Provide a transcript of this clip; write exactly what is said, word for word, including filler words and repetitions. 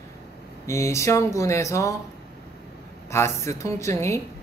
이 시험군에서 VAS 통증이